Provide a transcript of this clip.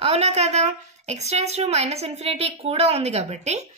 అవునా కదా? X tends to minus infinity కూడా ఉంది కాబట్టి.